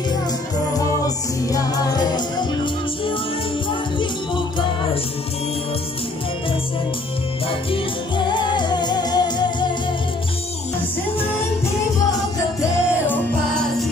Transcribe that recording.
Желаем ти Бог да те опази.